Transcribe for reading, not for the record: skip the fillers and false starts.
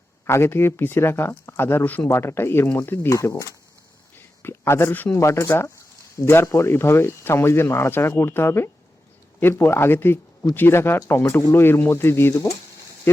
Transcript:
আগে থেকে পিষে রাখা আদা রসুন বাটাটা এর মধ্যে দিয়ে দেবো। আদা রসুন বাটাটা দেওয়ার পর এভাবে চামচ দিয়ে নাড়াচাড়া করতে হবে। এরপর আগে থেকে কুচিয়ে রাখা টমেটোগুলো এর মধ্যে দিয়ে দেবো।